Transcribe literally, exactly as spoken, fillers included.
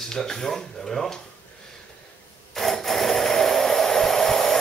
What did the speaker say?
This is actually on, there we are.